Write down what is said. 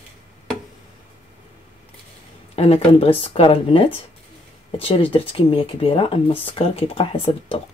أنا كنبغي السكر البنات، هادشي علاش درت كمية كبيرة، اما السكر كيبقى حسب الذوق.